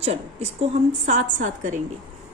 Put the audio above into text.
चलो इसको हम साथ साथ करेंगे।